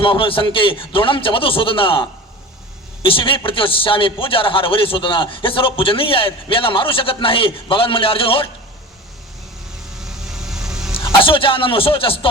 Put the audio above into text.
संके द्रोणम च मधुसूदना ईशवी प्रतिवश्यामी पूजारहार वरी सुदना. हे सर्व पूजनीय आहेत, मी यांना मारू शकत नाही. भगवान म्हणले, अर्जुन होट. अशोचानन शोचस्तो.